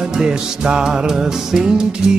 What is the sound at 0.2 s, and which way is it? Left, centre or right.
Music, centre.